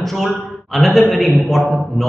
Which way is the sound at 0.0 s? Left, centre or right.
Centre.